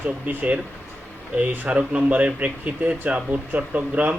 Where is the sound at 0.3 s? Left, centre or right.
Right.